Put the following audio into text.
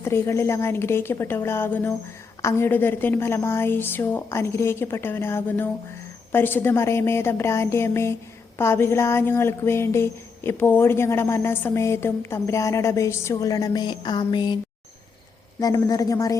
സ്ത്രീകളിൽ അങ്ങ് അനുഗ്രഹിക്കപ്പെട്ടവളാകുന്നു. അങ്ങയുടെ ഉദരത്തിൻ ഫലമായി ഈശോ അനുഗ്രഹിക്കപ്പെട്ടവനാകുന്നു. പരിശുദ്ധ മറിയമേ, തമ്പുരാന്റെ അമ്മേ, പാപികളായ ഞങ്ങൾക്ക് വേണ്ടി ഇപ്പോഴും ഞങ്ങളുടെ മരണസമയത്തും തമ്പുരാനോട് അപേക്ഷിച്ചു കൊള്ളണമേ. ആമേൻ. നന്മ നിറഞ്ഞ മറിയമേ.